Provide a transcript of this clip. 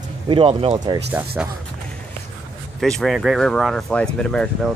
We do all the military stuff, so. Fish for Great River Honor Flights, Mid-American Military.